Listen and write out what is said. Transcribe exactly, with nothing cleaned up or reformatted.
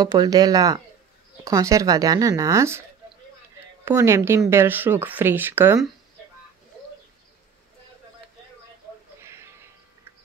De la conserva de ananas, punem din belșug frișcă.